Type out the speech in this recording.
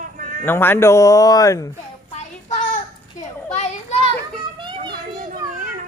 น้องพันโดน เก็บไปเตอร์เก็บไปเตอร์